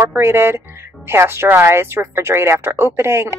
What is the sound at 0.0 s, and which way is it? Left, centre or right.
Speech, right.